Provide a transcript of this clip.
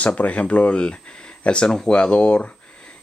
Por ejemplo, el ser un jugador.